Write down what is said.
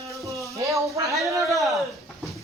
এ উপরে খাইবে না ওটা।